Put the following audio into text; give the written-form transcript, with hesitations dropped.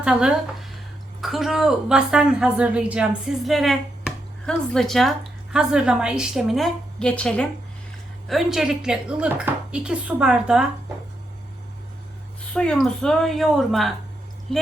Limonatalı kruvasan hazırlayacağım sizlere. Hızlıca hazırlama işlemine geçelim. Öncelikle ılık 2 su bardağı suyumuzu yoğurma.